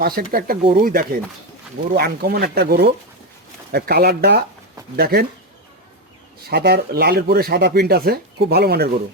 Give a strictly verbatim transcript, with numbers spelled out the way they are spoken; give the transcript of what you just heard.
পাশেরটা একটা গরুই দেখেন, গরু আনকমন একটা গরু, কালারটা দেখেন, সাদার লালের পরে সাদা প্রিন্ট আছে, খুব ভালো মানের গরু।